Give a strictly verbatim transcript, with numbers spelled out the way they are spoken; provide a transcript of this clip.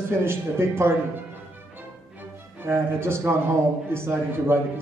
Finished a big party and had just gone home, deciding to write a